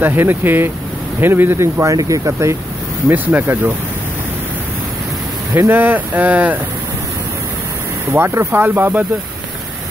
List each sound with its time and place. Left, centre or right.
0.0 s speech: right
3.1 s speech: right
5.5 s speech: right
8.1 s speech: right